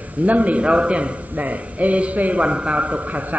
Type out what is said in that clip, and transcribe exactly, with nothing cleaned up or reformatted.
និងនិរោធទាំងដែលអេសេវន្តោទុក្ខសៈ។